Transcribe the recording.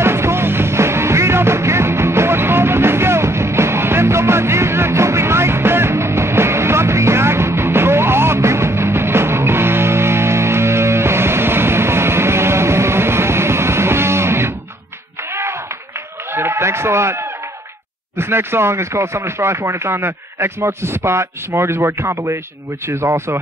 It's cool. Beat up a kid who was smaller than you. It's so much easier to be nice than fuck the act, go off you. Thanks a lot. This next song is called Something to Strive For, and it's on the X Marks the Spot Smorgasbord compilation, which is also